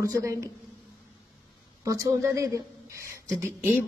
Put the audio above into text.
କାହିଁକି? ପଛଘୁଞ୍ଚା ଦେଇଦିଅ। ଯଦି ଏଇ।